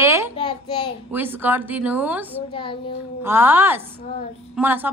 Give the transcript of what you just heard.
विस गरिदिनुहोस्। हस्, मलाई सब।